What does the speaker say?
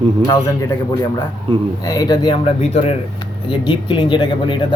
1000 যেটাকে বলি আমরা, এটা দিয়ে আমরা ভিতরের যে ডিপ ক্লিন যেটাকে বলি, এটা।